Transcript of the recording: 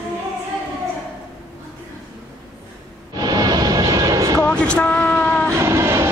飛行機来たー。